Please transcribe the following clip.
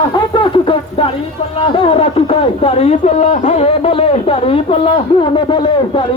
আমরা কি কই? দাঁড়িয়ে পাল্লা। তারা কি কয়? দাঁড়িয়ে পাল্লা। ভাইয়ে বলে দাঁড়িয়ে পাল্লা। মনে বলে দাঁড়িয়ে।